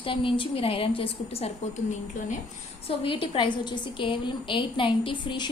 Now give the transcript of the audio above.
Time నుంచి మీరు iron చేసుకుంటే సరిపోతుంది ఇంట్లోనే. సో వీటి ప్రైస్ వచ్చేసి కేవలం 890 ఫ్రీ.